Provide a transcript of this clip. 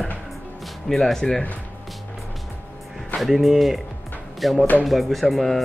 Inilah hasilnya. Jadi ini yang motong bagus sama